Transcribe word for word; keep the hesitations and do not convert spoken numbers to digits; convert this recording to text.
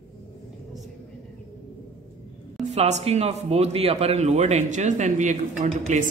Flasking of both the upper and lower dentures, then we are going to place.